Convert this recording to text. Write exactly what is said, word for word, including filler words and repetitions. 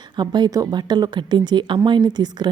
అబ్బాయితో బట్టలు కట్టించి అమ్మాయిని తీసుకురా.